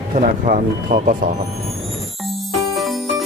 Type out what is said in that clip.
ธนาคารธกสครับ